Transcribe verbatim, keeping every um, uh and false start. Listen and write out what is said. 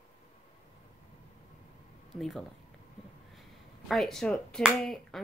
Leave a like. Alright, so today I'm